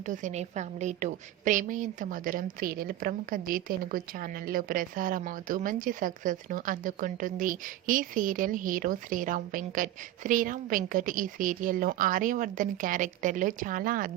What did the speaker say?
To cine family 2 Prema Entha Madhuram serial ప్రముఖ G Telugu ఛానల్లో ప్రసారమవుతూ మంచి సక్సెస్ను అందుకుంటుంది. ఈ సీరియల్ హీరో శ్రీరామ్ వెంకట్. శ్రీరామ్ వెంకట్ ఈ సీరియల్లో ఆర్యవర్ధన్ క్యారెక్టర్లో చాలా.